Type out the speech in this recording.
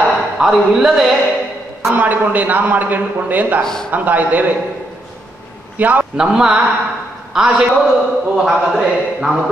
ಅರಿವಿಲ್ಲದೆ ನಾನು ಮಾಡಿಕೊಂಡೆ, ನಾನು ಮಾಡಿಕೊಂಡೆ ಅಂತ ಇದ್ದೇವೆ. ಯಾವ ನಮ್ಮ ಆಶೆ ಹೌದು, ಓ ಹಾಗಾದ್ರೆ ನಾನು.